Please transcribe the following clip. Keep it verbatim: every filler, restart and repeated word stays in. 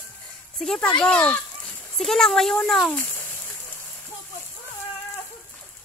Sige pa, go. Sige lang, wayunong.